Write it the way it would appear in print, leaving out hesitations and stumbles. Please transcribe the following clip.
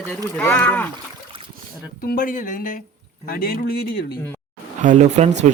തുമ്പടിക്കല്ലേ നിന്റെ അടി അതിന്റെ ഉള്ളിൽ കയറ്റിച്ചില്ലേ? Hello friends.